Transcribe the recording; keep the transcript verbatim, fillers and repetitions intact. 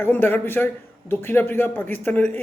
এখন দেখার বিষয়, দক্ষিণ আফ্রিকা পাকিস্তানের।